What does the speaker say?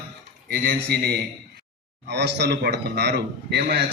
ఏజెన్సీని అవస్థలు పడుతున్నారు. ఏమైనా.